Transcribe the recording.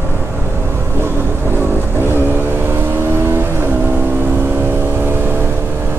(no speech)